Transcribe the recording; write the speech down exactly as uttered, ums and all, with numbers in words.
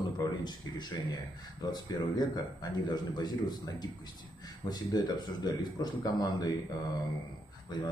Управленческие решения двадцать первого века, они должны базироваться на гибкости. Мы всегда это обсуждали и с прошлой командой, Владимира.